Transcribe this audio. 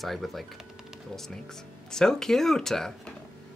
Side with like little snakes. So cute!